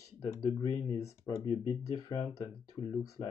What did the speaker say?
that the green is probably a bit different and it will look